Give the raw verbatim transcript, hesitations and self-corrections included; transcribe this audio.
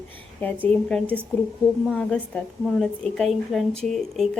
याचे इम्प्लांटचे स्क्रू खूप महाग असतात, म्हणूनच एका इम्प्लांटची एका.